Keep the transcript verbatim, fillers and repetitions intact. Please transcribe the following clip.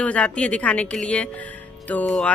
हो जाती है दिखाने के लिए। तो।